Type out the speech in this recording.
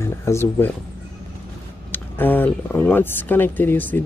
as well. And once it's connected, you see